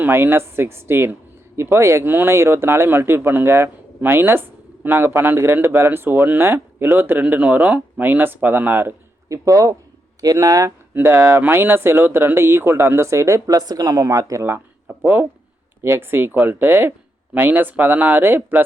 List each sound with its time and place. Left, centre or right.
0.0 s speech: right
9.3 s speech: right
10.9 s speech: right
14.8 s speech: right